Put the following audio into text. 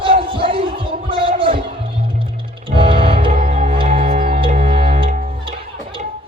तर शाही संपणार नाही.